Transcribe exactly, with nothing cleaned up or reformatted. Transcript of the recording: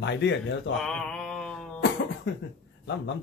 係呢樣嘢都話哦。諗唔諗？